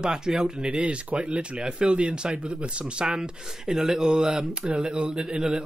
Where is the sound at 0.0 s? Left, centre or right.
Right.